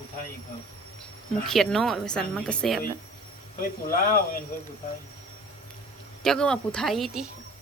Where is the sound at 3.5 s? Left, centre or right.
Left.